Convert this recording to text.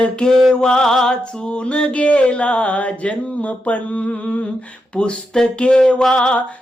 पुस्तके वाचून गेला जन्म पण, पुस्तके.